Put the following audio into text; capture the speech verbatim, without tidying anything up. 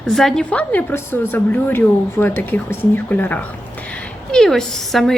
Задній фон я просто заблюрю в таких осінніх кольорах. І ось саме.